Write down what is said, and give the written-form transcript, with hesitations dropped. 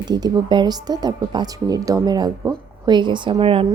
দিয়ে দিব বেরেস্তা, তারপর 5 মিনিট দমে রাখবো। হয়ে গেছে আমার রান্না।